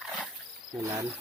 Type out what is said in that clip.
Ulan.